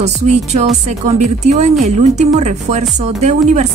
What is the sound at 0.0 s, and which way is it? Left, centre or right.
Speech, right.